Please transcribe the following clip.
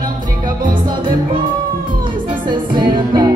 Não trinca bom só depois dos 60.